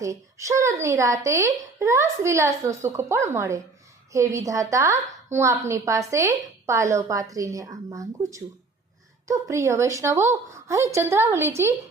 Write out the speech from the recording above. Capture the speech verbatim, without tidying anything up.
શરદની રાતે રાસવિલાસનું સુખ પણ મળે. હે વિધાતા, હું આપની પાસે પાલવ પાથરીને આ માંગુ છું. તો પ્રિય વૈષ્ણવો, અહીં ચંદ્રાવલીજી.